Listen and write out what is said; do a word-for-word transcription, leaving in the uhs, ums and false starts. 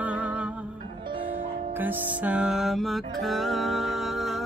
Kasama ka.